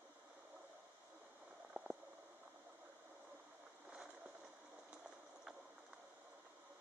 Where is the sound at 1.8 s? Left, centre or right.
Right.